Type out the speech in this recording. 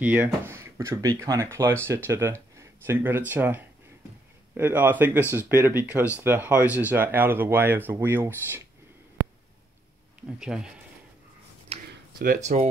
Here, which would be kind of closer to the sink, but it's I think this is better because the hoses are out of the way of the wheels. Okay, so that's all.